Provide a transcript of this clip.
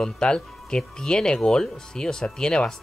Frontal que tiene gol, sí, o sea, tiene bastante.